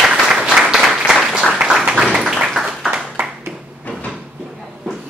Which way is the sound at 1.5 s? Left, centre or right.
Centre.